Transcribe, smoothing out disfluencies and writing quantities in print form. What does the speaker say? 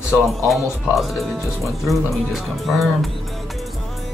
So I'm almost positive it just went through. Let me just confirm.